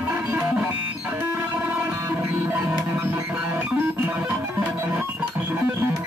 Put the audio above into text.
(no speech)